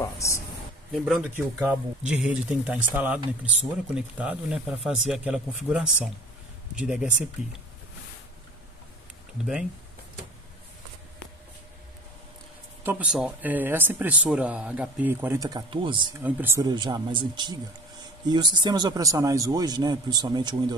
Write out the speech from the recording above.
Faz. Lembrando que o cabo de rede tem que estar instalado na impressora, conectado, né, para fazer aquela configuração de DHCP. Tudo bem? Então, pessoal, essa impressora HP 4014 é uma impressora já mais antiga e os sistemas operacionais hoje, né, principalmente o Windows